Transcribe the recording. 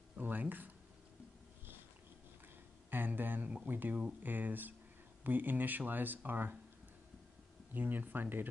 Length. And then what we do is we initialize our union find data.